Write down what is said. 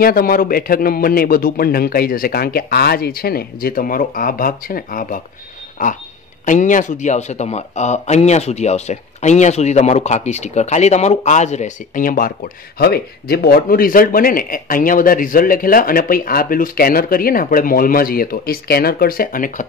અહીંયા તમારો બેઠક નંબર ને એ બધું પણ ઢંકાઈ જશે, કારણ કે આ જે છે ને, જે તમારો આ ભાગ છે ને, આ ભાગ આ અહીંયા સુધી આવશે તમારું, અહીંયા સુધી આવશે, અહીંયા સુધી તમારું ખાકી સ્ટીકર, ખાલી તમારું આ જ રહેશે અહીંયા બારકોડ. હવે જે બોર્ડનું રિઝલ્ટ બને ને, એ અહીંયા બધા રિઝલ્ટ લખેલા અને પછી આ પેલું સ્કેનર કરીએ ને આપણે મોલમાં જઈએ તો એ સ્કેનર કરશે અને.